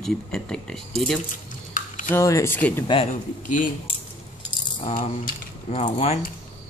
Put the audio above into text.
Attack the Stadium. So let's get the battle begin. Round 1.